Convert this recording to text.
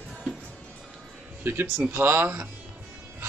Hier gibt es ein paar.